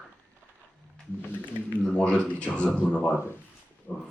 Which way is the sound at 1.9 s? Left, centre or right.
Centre.